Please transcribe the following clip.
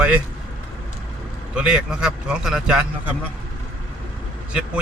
ไป ตัวเลขนะครับของท่านอาจารย์นะครับเนาะ ศิษย์ปู่